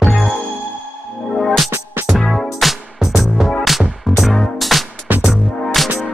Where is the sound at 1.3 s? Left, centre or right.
Centre.